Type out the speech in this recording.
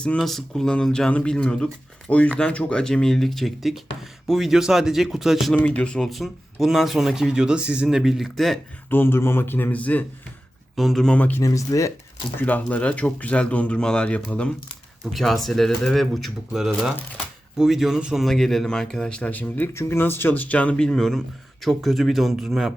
Nasıl kullanılacağını bilmiyorduk. O yüzden çok acemilik çektik. Bu video sadece kutu açılım videosu olsun. Bundan sonraki videoda sizinle birlikte dondurma makinemizle bu külahlara çok güzel dondurmalar yapalım. Bu kaselere de ve bu çubuklara da. Bu videonun sonuna gelelim arkadaşlar şimdilik. Çünkü nasıl çalışacağını bilmiyorum. Çok kötü bir dondurma yaptım.